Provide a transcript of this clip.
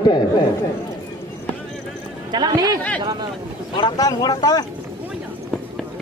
चला नहीं।